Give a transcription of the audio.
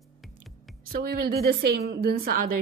So we will do the same dun sa other